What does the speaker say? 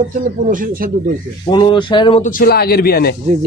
15 সের দুধ হয়েছে। 15 সেরের মতো ছিল আগের বিয়ানে। জি।